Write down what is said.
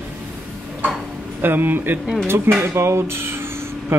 It took me about